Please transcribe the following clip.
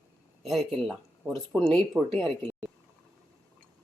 இறக்கிடலாம். ஒரு ஸ்பூன் நெய் போட்டு இறக்கிடலாம்.